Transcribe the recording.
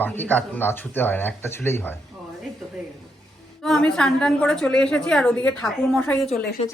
বাকি কাট না ছুতে হয় না, একটা ছুলেই হয়। ও, এই তো হয়ে গেল। তো আমি স্নান টান করে চলে এসেছি, আর ওদিকে ঠাকুর মশাইও চলে এসেছে।